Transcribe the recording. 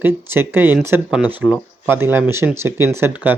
செக்கை இன்சர்ட் பண்ண சொல்லும். பார்த்தீங்களா, மிஷின் செக் இன்சர்ட்காக.